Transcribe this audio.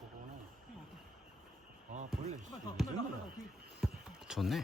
아, 벌레. 좋네.